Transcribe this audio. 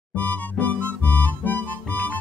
(no speech)